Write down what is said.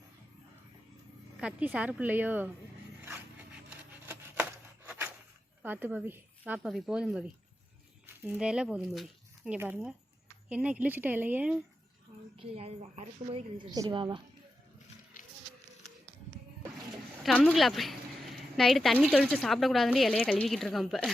கத்தி சார்பு இல்லையோ? பார்த்து பவி, வா பவி, போதும் பவி, இந்த இலை போதும் பவி. இங்கே பாருங்க, என்ன கிழிச்சிட்ட இலைய? அது அறுக்கும்போதே கிழிஞ்சிருச்சு. சரி வா வா. ட்ரம்முக்குள்ள அப்படி நைட்டு தண்ணி தெளித்து சாப்பிடக்கூடாதுன்னு இலைய கழுவிக்கிட்டு இருக்கோம் இப்போ.